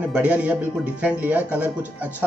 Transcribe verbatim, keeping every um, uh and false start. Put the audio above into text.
बढ़िया लिया, बिल्कुल डिफरेंट लिया है, कलर कुछ अच्छा।